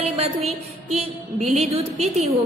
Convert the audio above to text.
बात हुई कि बिल्ली दूध पीती हो।